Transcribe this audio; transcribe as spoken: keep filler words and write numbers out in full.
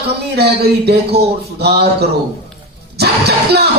कमी रह गई देखो और सुधार करो। जब तक ना।